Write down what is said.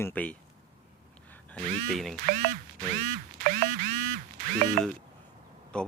1 ปี อันนี้อีกปีหนึ่ง นี่ คือ ตัว